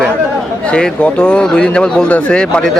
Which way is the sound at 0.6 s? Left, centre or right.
Centre.